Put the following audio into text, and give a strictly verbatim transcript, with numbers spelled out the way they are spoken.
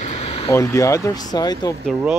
On the other side of the road.